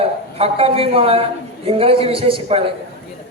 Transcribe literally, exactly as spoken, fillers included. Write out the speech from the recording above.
Hakka मी मला इंग्रजी विषय शिकवायला गेला.